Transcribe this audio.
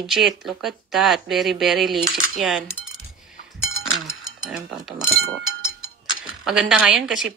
Legit. Look at that. Very, very legit yan. Meron pang tumakbo. Maganda ngayon kasi.